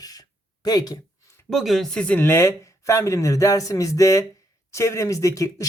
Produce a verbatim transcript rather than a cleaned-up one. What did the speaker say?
Peki, bugün sizinle fen bilimleri dersimizde çevremizdeki